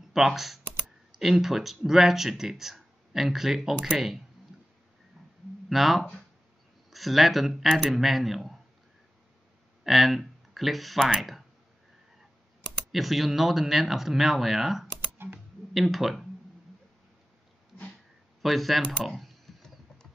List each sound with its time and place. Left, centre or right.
0.1 s speech: centre
5.7 s speech: centre
9.8 s speech: centre
12.9 s speech: centre
15.1 s typing: right
15.7 s speech: centre
18.4 s computer keyboard: centre